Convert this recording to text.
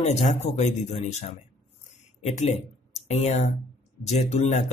ઝાંખો કહી દીધો એની સામે. એટલે અહીંયા જે તુલના.